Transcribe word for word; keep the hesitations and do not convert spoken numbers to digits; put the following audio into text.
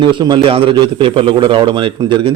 News మళ్ళీ ఆంధ్రజ్యోతి పేపర్లో కూడా రావడం అనేటువంటి జరిగింది.